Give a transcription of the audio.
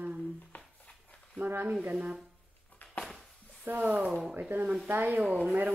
Maraming ganap. So, ito naman tayo. Merong